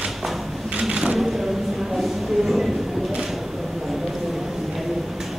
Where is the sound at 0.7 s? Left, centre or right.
Centre.